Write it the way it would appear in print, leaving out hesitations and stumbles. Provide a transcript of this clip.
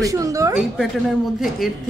সুন্দর। এই প্যাটার্নের মধ্যে এর।